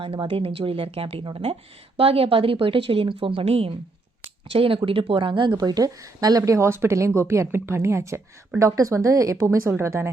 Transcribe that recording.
இந்த மாதிரி நெஞ்சு வலியில் இருக்கேன் அப்படின்னு உடனே பாக்யா பதறி போயிட்டு செழியனுக்கு ஃபோன் பண்ணி செழியனை கூட்டிகிட்டு போகிறாங்க. அங்கே போயிட்டு நல்லபடியாக ஹாஸ்பிட்டல்லையும் கோபி அட்மிட் பண்ணியாச்சு. டாக்டர்ஸ் வந்து எப்போவுமே சொல்கிறது தானே,